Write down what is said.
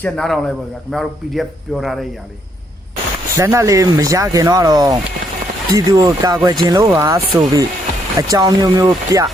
ချက်နားထောင်လိုက်ပါဗျာခင်ဗျားတို့ PDF ပြောထားတဲ့အရာလေး။ လက်နက်လေးမရခင်တော့ပြည်သူကိုကာကွယ်ခြင်းလို့ပါဆိုပြီးအကြောင်းမျိုးမျိုးပြ။